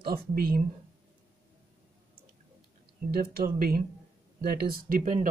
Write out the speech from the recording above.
Of beam, that is depend